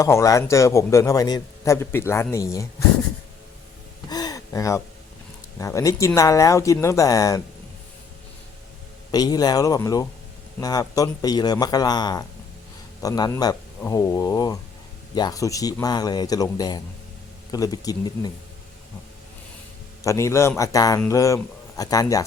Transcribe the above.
ของร้านเจอผมเดินเข้าไปนี่แทบจะปิดร้านหนี นะครับ อันนี้กินนานแล้วกินตั้งแต่ ปีที่แล้วหรือเปล่าไม่รู้นะครับ ต้นปีเลยมกรา ตอนนั้นแบบโอ้โห อยากซูชิมากเลยจะลงแดง ก็เลยไปกินนิดหนึ่ง ตอนนี้เริ่มอาการอยาก